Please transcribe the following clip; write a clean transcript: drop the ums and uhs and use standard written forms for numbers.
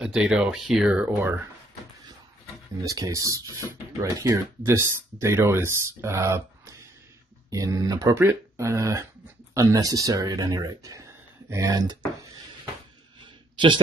a dado here, or in this case right here, this dado is inappropriate, unnecessary at any rate. And just